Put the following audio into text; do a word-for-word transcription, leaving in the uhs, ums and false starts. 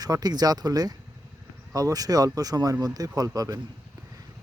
সঠিক জাত হলে অবশ্যই অল্প সময়ের মধ্যে ফল পাবেন।